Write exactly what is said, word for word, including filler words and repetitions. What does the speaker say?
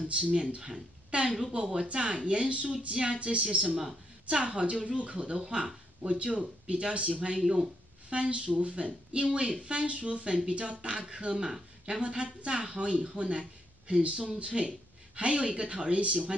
吃面团。但如果我炸盐酥鸡啊这些什么，炸好就入口的话，我就比较喜欢用番薯粉，因为番薯粉比较大颗嘛，然后它炸好以后呢，很松脆。还有一个讨人喜欢。